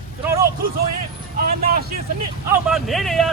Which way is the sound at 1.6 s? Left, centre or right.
Right.